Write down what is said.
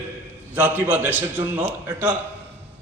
জাতি বা দেশের জন্য একটা।